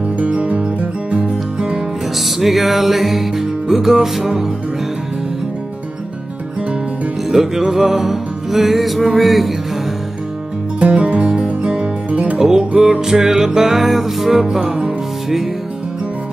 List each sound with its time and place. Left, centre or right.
0.2 s music: right
2.1 s music: centre
7.2 s music: centre
10.8 s music: right
12.4 s music: centre